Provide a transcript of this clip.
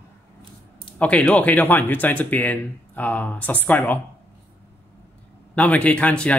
OK，如果可以的话，你就在这边subscribe 哦。那我们可以看其他。